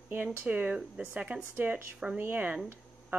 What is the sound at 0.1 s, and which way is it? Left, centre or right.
Speech, right.